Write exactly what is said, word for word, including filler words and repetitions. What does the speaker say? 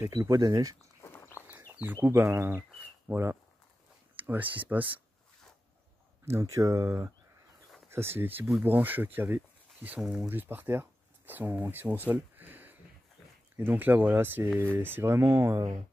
Avec le poids de la neige. Du coup, ben voilà, voilà ce qui se passe. Donc euh, ça, c'est les petits bouts de branches qu'il y avait, qui sont juste par terre, qui sont, qui sont au sol. Et donc là, voilà, c'est vraiment euh,